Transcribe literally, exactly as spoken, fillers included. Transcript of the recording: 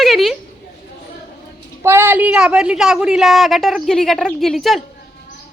गेली, पळाली, घाबरली टागुडीला, गटारात गेली, गटारात गेली. चल.